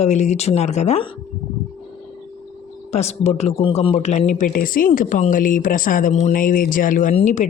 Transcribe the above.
వెలిగించున్నారు కదా. పసుపు బొట్లు, కుంకుమ బొట్లు అన్నీ పెట్టేసి ఇంకా పొంగలి, ప్రసాదము, నైవేద్యాలు అన్నీ.